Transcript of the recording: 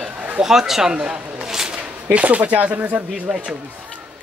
बहुत शानदार। 150 रुपये सर, 20 बाई 24।